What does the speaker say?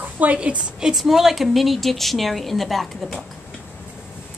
Quite, it's more like a mini dictionary in the back of the book.